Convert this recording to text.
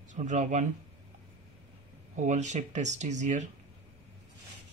So draw one oval shaped testis here.